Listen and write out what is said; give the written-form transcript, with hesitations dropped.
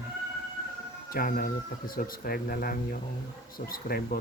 Channel, paki-subscribe na lang yung subscribe button.